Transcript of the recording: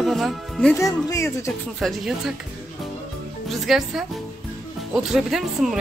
Bana. Neden buraya yatacaksın sadece yatak? Rüzgar sen oturabilir misin buraya?